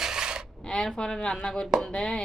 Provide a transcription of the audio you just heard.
এরফরে রান্না গরিগুম দে।